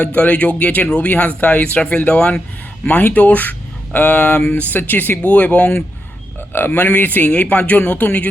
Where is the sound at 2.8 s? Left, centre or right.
Left.